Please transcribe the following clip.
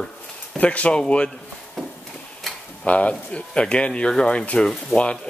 Thixowood. Again, you're going to want